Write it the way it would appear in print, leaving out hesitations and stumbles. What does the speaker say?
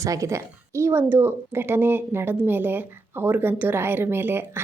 ಆಗಿದೆ. ಈ ಒಂದು ಘಟನೆ ನಡೆದ ಮೇಲೆ ಅವ್ರಿಗಂತೂ ರಾಯರ ಮೇಲೆ.